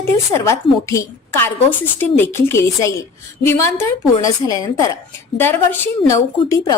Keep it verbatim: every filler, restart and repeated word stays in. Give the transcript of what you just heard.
सर्वात मोठी cargo system देखील केली जाईल. विमानतळ पूर्ण झाल्यानंतर दरवर्षी नऊ कोटी.